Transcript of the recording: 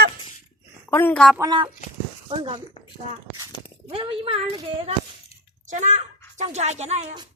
คนขับนะ คนขับ ไม่มาเลยครับ ชนะช่างชายจะไหนครับ